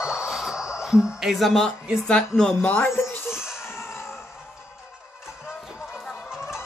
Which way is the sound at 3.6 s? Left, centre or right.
Left.